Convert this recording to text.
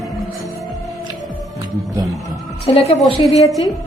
দুর্দান্ত। ছেলেকে বসিয়ে দিয়েছি।